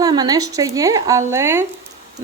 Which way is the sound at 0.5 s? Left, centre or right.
Centre.